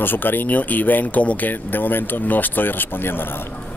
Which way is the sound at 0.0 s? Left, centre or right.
Left.